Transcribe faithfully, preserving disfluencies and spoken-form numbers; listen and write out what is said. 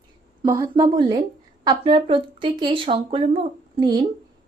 মহাত্মা বললেন, আপনারা প্রত্যেকে সংকল্প নিন।